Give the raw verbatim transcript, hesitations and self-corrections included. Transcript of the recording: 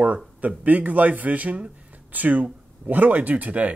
The big life vision to what do I do today?